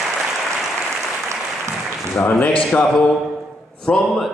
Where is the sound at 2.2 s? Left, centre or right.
Left.